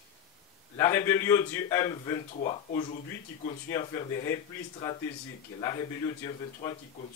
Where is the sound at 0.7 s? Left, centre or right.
Centre.